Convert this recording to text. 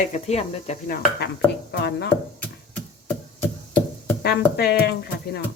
กระเทียมด้วยจ้ะพี่น้องตำพริกก่อนเนาะ ตำแตงค่ะพี่น้อง